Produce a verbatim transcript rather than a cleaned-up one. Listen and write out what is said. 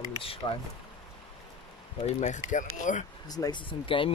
Mies schreien. Weil ich möchte gerne mal als nächstes ein Gaming.